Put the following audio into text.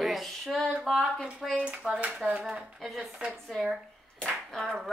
It should lock in place, but it doesn't. It just sits there. All